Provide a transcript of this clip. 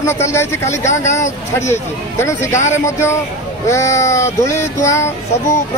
ଚାଲିଯାଇଛି, କାଲି ଗାଁ ଗାଁ ଛାଡ଼ି ଯାଇଛି। ତେଣୁ ସେ ଗାଁରେ ମଧ୍ୟ ଧୂଳି ଧୂଆଁ ସବୁ।